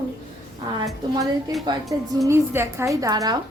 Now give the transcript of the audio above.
আর তোমাদেরকে কয়েকটা জিনিস দেখাই, দাঁড়াও।